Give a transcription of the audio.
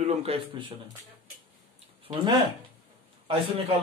का एक्सप्रेशन है, समझ में? ऐसे निकाल।